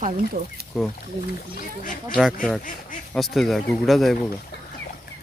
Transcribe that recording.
পারুন তো। কো রাখ রাখ, আস্তে যা, গুগড়া যাইব গা।